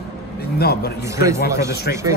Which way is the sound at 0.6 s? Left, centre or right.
Left.